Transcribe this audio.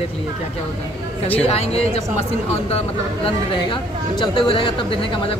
देख लिए क्या क्या होता है। कभी आएंगे जब machine on the मतलब रन रहेगा, तो चलते हुए रहेगा, तब देखने का मजा।